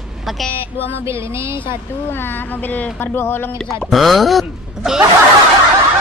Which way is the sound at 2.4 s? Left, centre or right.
Left.